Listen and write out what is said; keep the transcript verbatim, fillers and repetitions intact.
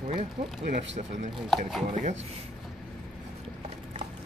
Oh yeah, oh, we got enough stuff in there. We can get it going, I guess.